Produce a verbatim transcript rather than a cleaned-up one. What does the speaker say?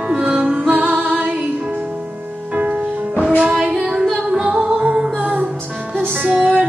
My, right in the moment, the sword.